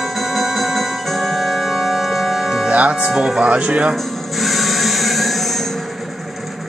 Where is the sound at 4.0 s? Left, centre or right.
Centre.